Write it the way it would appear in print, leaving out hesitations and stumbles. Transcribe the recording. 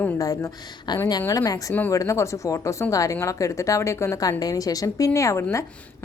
ഉണ്ടായിരുന്നു. അങ്ങനെ ഞങ്ങൾ മാക്സിമം ഇവിടുന്ന് കുറച്ച് ഫോട്ടോസും കാര്യങ്ങളൊക്കെ എടുത്തിട്ട് അവിടെയൊക്കെ ഒന്ന് കണ്ടതിന് ശേഷം പിന്നെ അവിടുന്ന്